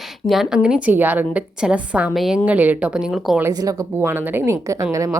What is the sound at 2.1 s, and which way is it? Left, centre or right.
Speech, centre.